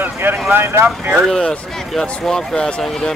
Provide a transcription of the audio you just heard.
Getting lined up here. Look at this. Got swamp grass hanging down.